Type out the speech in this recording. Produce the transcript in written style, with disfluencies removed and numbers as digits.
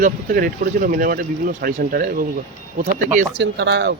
দপ্তর থেকে রেড করেছিল মিনারমাঠে বিভিন্ন শাড়ি সেন্টারে এবং কোথা থেকে এসছেন তারা?